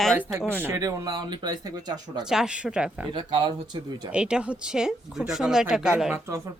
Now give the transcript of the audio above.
Price থাকবে শেডে ওড়না, only price থাকবে 400 টাকা। 400 টাকা। এটা কালার হচ্ছে দুইটা। এটা হচ্ছে খুব সুন্দর একটা কালার। মাত্র অফার।